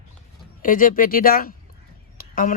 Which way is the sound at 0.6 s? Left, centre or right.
Left.